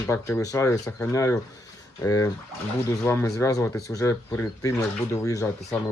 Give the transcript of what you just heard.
Контакти лишаю, сохраняю. Буду з вами зв'язуватись вже перед тим, як буду виїжджати саме.